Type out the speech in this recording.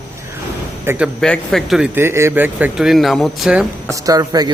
একটা ব্যাগ ফ্যাক্টরিতে। এই ব্যাগ ফ্যাক্টরির নাম হচ্ছে স্টার।